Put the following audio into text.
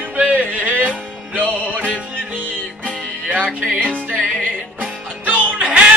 Bed. Lord, if you leave me, I can't stand. I don't have.